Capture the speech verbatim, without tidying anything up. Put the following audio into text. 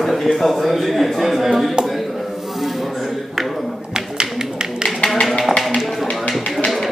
Det er lidt irriterende med en lille plante, og det er godt at have lidt koldere, men det kan ikke komme ud på. Der er motorvej.